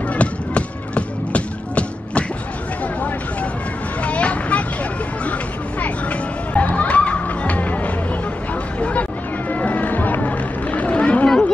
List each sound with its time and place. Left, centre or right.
0.1 s music: left
4.0 s vehicle: left
5.8 s music: left
8.7 s vehicle: left
9.5 s music: left
11.2 s a sound: centre